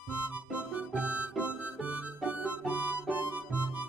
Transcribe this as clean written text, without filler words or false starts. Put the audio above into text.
(no speech)